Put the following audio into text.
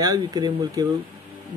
विक्रय मूल्य के।